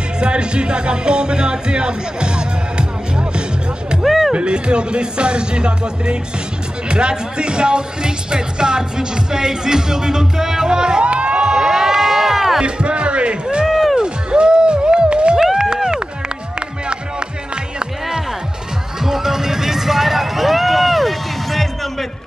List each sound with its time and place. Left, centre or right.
0.2 s speech: right
4.0 s music: centre
4.3 s speech: right
11.1 s crowd: right
11.4 s crowd: centre
12.6 s music: right
13.7 s music: centre
13.9 s music: right
15.3 s run: centre
19.0 s music: centre